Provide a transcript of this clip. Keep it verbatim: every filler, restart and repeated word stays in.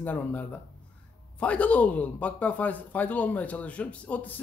Onlar da. Faydalı olalım. Bak ben faydalı olmaya çalışıyorum. O, siz